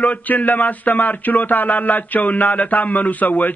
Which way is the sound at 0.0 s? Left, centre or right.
Left.